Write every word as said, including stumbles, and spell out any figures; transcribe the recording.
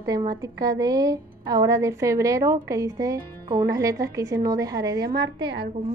Temática de ahora de febrero, que dice con unas letras que dice no dejaré de amarte, algo.